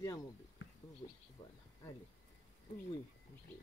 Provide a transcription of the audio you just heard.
Viens, mon bébé. Oui, voilà. Allez. Oui.